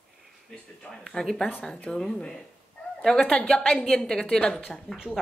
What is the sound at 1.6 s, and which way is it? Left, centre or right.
A woman's voice, centre.